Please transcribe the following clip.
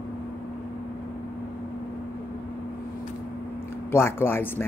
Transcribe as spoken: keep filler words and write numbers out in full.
Black Lives Matter.